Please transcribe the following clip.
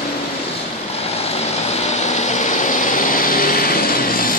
(no speech)